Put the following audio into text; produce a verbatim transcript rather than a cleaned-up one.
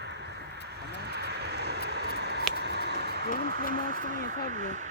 Yarım kilo maaş falan yeter bize.